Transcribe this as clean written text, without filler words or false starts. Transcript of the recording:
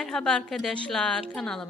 Merhaba arkadaşlar, kanalıma.